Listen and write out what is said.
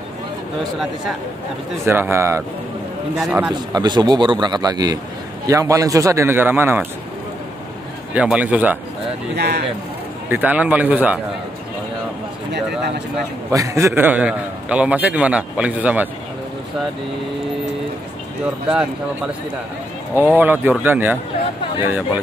Terus sholat isya, habis itu istirahat. Habis subuh baru berangkat lagi. Yang paling susah di negara mana, Mas? Yang paling susah? Saya di Thailand. Di Thailand paling susah. Ya, soalnya masih punya cerita masing-masing. Kalau Masnya di mana paling susah, Mas? Paling susah di Jordan sama Palestina. Oh, lewat Jordan ya. Ya, Palestina.